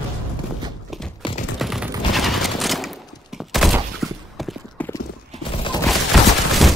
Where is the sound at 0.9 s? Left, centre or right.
Centre.